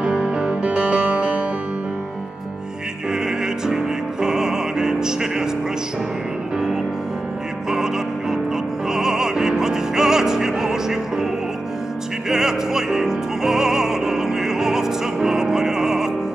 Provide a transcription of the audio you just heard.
И ни единый камень через прощу и луг не подобьет над нами подъятье Божьих рук. Тебе, твоим туманам и овцам на полях.